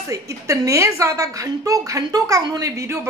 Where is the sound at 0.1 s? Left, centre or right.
Right.